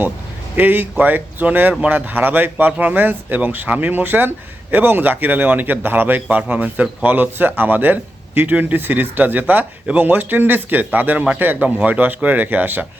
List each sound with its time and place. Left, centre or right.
0.5 s speech: right